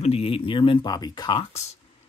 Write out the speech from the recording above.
78 near mint Bobby Cox.